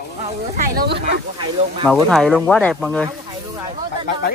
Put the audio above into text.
Màu của thầy luôn. Màu của thầy luôn, quá đẹp mọi người.